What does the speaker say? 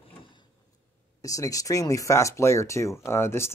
It's an extremely fast player too. This